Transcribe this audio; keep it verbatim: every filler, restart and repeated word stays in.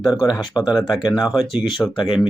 উদ্ধার করে হাসপাতালে তাকে নেওয়া হয়। চিকিৎসক তাকে।